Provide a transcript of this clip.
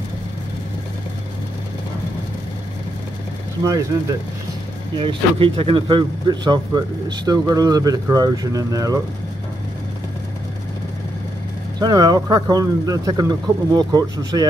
It's amazing, isn't it? You know, you still keep taking the few bits off, but it's still got a little bit of corrosion in there, look. So anyway, I'll crack on and take a couple more cuts and see